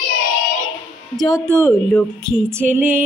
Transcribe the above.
যত লক্ষ্মী ছেলে।